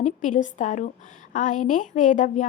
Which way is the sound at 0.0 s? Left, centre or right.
Left.